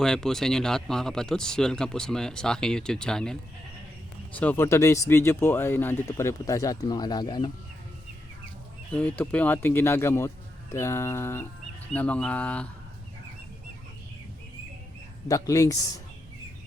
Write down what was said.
Buhay po sa inyo lahat, mga kapatots. Welcome po sa aking YouTube channel. So for today's video po ay nandito pa rin po tayo sa ating mga alaga, ano? So ito po yung ating ginagamot na mga ducklings.